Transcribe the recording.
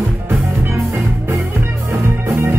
(no speech)